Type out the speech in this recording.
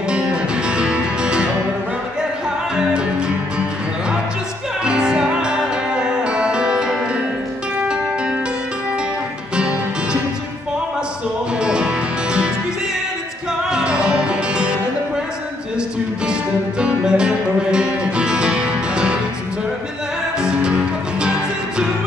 I went around to get high, and I just got inside. Changing for my soul, it's greasy and it's cold, and the present is too distant a memory. I need some turbulence, cut the fence into.